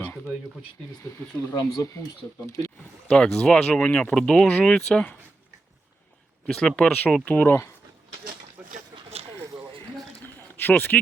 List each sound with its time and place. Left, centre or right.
1.5 s speech: left
3.1 s speech: centre
6.5 s speech: centre
7.3 s speech: left
8.6 s a sound: centre
10.2 s a sound: left